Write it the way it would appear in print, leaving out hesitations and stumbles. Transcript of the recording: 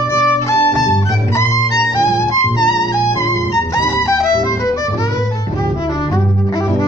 (no speech)